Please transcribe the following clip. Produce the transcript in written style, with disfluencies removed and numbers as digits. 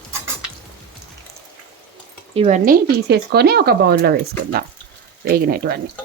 ఇవన్నీ తీసేసుకొని ఒక బౌల్లో వేసుకుందాం వేగినటువన్నీ.